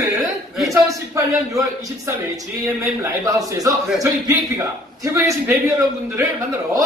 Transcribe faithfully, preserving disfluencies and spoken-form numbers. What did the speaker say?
이천십팔 년 유월 이십삼 일 지엠엠 라이브하우스에서 네. 저희 비에이피가 태국에 계신 베이비 여러분들을 만나러.